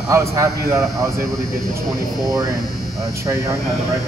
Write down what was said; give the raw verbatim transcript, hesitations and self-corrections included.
I was happy that I was able to get to twenty-four, and uh, Trae Young had the record.